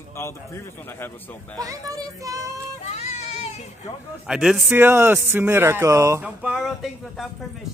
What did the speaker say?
Oh, the previous one I had was so bad. I did see a Sumireko. Don't borrow things without permission.